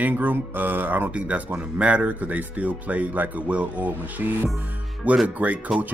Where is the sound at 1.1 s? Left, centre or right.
Right.